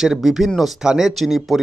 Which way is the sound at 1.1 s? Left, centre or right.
Centre.